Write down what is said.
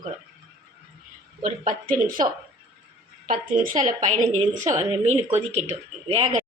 ஒரு 10 நிமிஷம், 10 நிமிஷம் இல்லை 15 நிமிஷம் அந்த மீன் கொதிக்கட்டும். வேக.